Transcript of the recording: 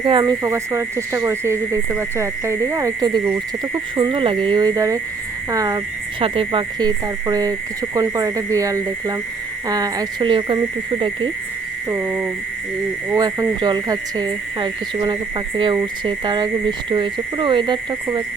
আমি ফোকাস করার চেষ্টা করেছি। এই যে দেখতে পাচ্ছ একটা এদিকে আরেকটা এদিকে উঠছে, তো খুব সুন্দর লাগে এই ওয়েদারে। সাথে পাখি, তারপরে কিছুক্ষণ পর একটা বিড়াল দেখলাম। অ্যাকচুয়ালি ওকে আমি টুসু ডাকি। তো ও এখন জল খাচ্ছে, আর কিছুক্ষণ আগে পাখিরা উঠছে, তার আগে বৃষ্টি হয়েছে। পুরো ওয়েদারটা খুব।